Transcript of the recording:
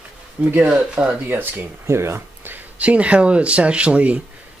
Let me get a DS game. Here we go. Seeing how it's actually.